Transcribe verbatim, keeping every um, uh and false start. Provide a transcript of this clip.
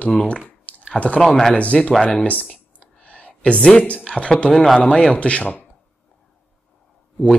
النور، هتقرأهم على الزيت وعلى المسك. الزيت هتحط منه على مية وتشرب.